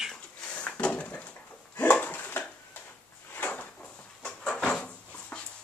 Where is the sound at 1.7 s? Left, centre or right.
Left.